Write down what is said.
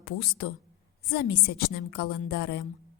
Капусту за місячним календарем.